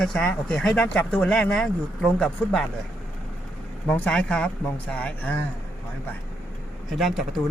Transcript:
ช้าๆโอเค ให้ด้ามจับประตูแรกนะ อยู่ตรงกับฟุตบาทเลย มองซ้ายครับ มองซ้าย ถอยไป ให้ด้ามจับประตู